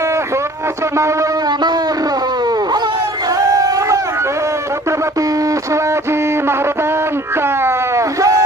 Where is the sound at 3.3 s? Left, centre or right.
Right.